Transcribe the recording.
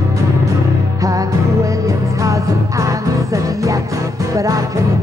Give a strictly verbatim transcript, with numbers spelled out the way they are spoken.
Hank Williams hasn't answered yet, but I can.